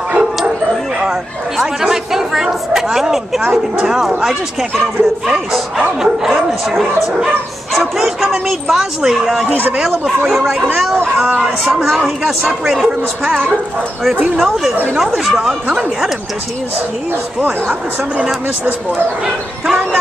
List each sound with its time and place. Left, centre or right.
1.6 s a woman's voice: centre
11.6 s speech: centre
14.3 s a woman's voice: centre
17.4 s speech: right
19.2 s a woman's voice: centre